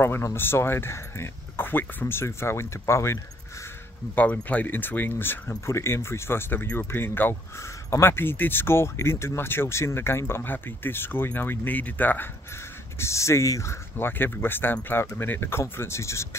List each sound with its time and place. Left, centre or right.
0.0 s speech: left
4.1 s speech: centre
13.0 s speech: left